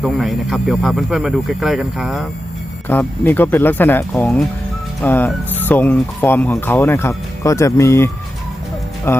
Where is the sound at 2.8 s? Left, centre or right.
Centre.